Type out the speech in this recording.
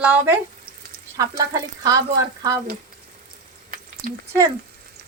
হবে, শাপলা খালি খাবো আর খাবো, বুঝছেন?